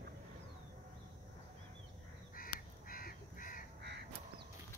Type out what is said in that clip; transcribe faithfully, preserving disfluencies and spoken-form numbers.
(no speech)